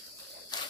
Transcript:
(no speech)